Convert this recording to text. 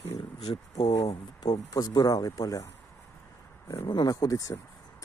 І вже позбирали поля. Воно знаходиться.